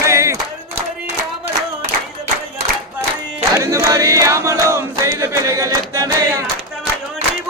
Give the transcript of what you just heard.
அறிந்தும் அறியாமலும் செய்த பிழைகள் எத்தனை? அத்தனையோ நீ.